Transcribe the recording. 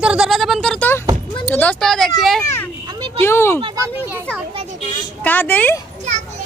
करो, दरवाजा बंद करो। तो दोस्तों देखिए क्यों कहाँ दे।